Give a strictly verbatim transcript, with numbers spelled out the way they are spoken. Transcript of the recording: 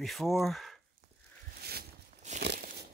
Before.